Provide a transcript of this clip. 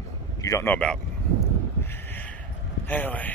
you don't know about. Anyway.